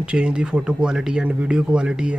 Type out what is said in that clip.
Change the photo quality and video quality.